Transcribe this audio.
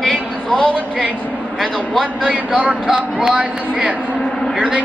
Eighth is all it takes, and the $1 million top prize is his. Here they